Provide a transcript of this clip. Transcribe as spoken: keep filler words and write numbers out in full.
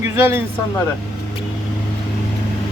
Güzel insanları.